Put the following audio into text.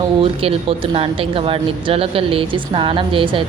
ఊరికి వెళ్ళిపోతున్నా అంటే ఇంకా వాడు నిద్రలోకి లేచి స్నానం చేసి.